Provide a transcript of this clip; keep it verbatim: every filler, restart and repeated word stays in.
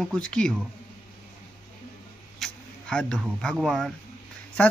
कुछ की हो? हद हो भगवान।